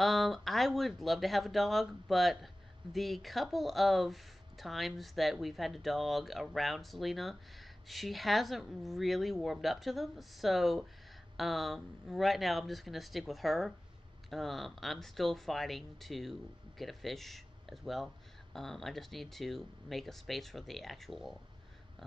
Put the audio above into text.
I would love to have a dog, but the couple of times that we've had a dog around Selena, she hasn't really warmed up to them. So right now I'm just going to stick with her. I'm still fighting to get a fish as well. I just need to make a space for the actual